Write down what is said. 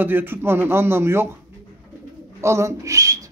Diye tutmanın anlamı yok. Alın. Şşt.